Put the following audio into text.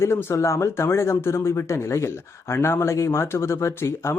பதிலும் சொல்லாமல் தமிழகம் திரும்பிவிட்ட நிலையில் அண்ணாமலையை மாற்றுவது பற்றி.